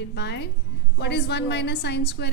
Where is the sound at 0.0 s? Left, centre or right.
Left.